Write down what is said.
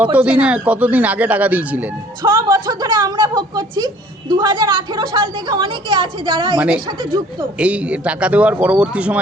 কতদিন আগে টাকা দিয়েছিলেন? 6 বছর ধরে আমরা ভোগ করছি। 2018 সাল থেকে অনেকে আছে যারা এদের সাথে যুক্ত। এই টাকা দেওয়ার পরবর্তী সময়।